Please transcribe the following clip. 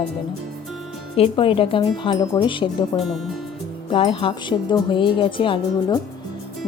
লাগবে না। এরপর এটাকে আমি ভালো করে সেদ্ধ করে নেব। প্রায় হাফ সেদ্ধ হয়েই গেছে আলুগুলো।